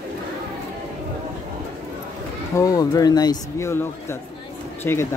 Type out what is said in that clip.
Oh, very nice view. Look that. Check it out.